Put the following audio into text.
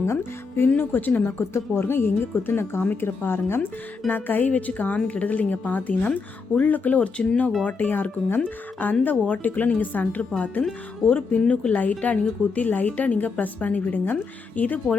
பின்னுக்கு வச்சு நம்ம குத்த போகிறோங்க. எங்கே குத்து நான் காமிக்கிற பாருங்க. நான் கை வச்சு காமிக்கிற இடத்துல நீங்கள் பார்த்தீங்கன்னா உள்ளுக்குள்ளே ஒரு சின்ன ஓட்டையாக இருக்குங்க. அந்த ஓட்டைக்குள்ளே நீங்கள் சென்ட்ரு பார்த்து ஒரு பின்னுக்கு லைட்டாக நீங்கள் குத்தி லைட்டாக நீங்கள் ப்ரெஸ் பண்ணி விடுங்க. இது போல்.